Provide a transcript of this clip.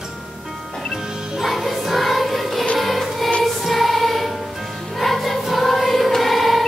Life is like a gift, they say, wrapped up for you.